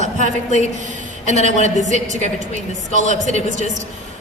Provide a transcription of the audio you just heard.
Perfectly. And then I wanted the zip to go between the scallops, and it was just